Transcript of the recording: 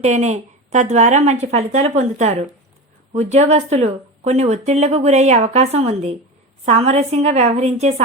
ఉంటేనే తద్వారా మంచి ఫలితాలు పొందుతారు. ఉద్యోగస్తులు కొన్ని ఒత్తిళ్లకు గురయ్యే అవకాశం ఉంది. సామరస్యంగా వ్యవహరించే.